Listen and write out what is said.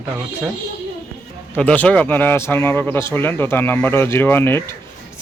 হচ্ছে। তো দর্শক, আপনারা সালমা আপার কথা শুনলেন। তো তার নাম্বারটা 018।